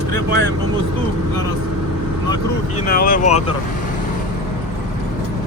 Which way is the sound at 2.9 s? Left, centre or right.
Left.